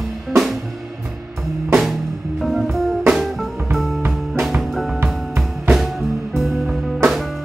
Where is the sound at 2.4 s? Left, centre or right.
Centre.